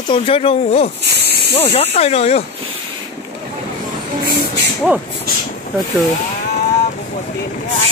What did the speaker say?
Txaus ntshai dhau, nyob sab qaij no yog.